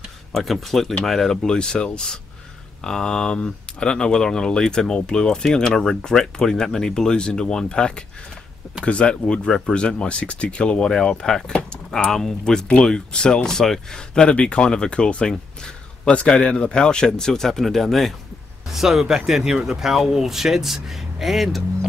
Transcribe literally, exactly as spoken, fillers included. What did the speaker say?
Are completely made out of blue cells. Um, I don't know whether I'm gonna leave them all blue. I think I'm gonna regret putting that many blues into one pack, because that would represent my sixty kilowatt hour pack, um, with blue cells, so that'd be kind of a cool thing. Let's go down to the power shed and see what's happening down there. So we're back down here at the Powerwall sheds, and